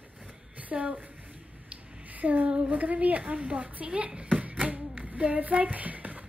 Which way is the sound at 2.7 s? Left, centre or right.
Right.